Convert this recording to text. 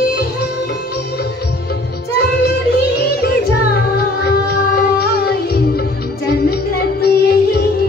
है, चल भीग जाए जन्नत यही।